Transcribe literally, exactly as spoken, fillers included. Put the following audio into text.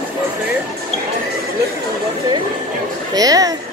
Yeah.